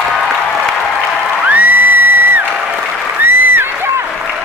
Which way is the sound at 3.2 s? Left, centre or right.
Right.